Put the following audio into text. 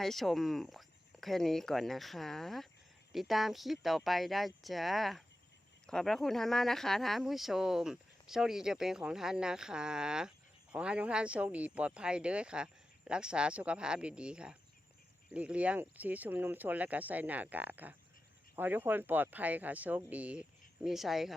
ให้ชมแค่นี้ก่อนนะคะ ติดตามคลิปต่อไปได้จ้า ขอบพระคุณท่านมากนะคะท่านผู้ชม โชคดีจะเป็นของท่านนะคะ ขอให้ทุกท่านโชคดีปลอดภัยเด้อค่ะ รักษาสุขภาพดีๆค่ะ หลีกเลี่ยงที่ชุมนุมชนและก็ใส่หน้ากากค่ะ ขอให้ทุกคนปลอดภัยค่ะ โชคดี มีชัยค่ะ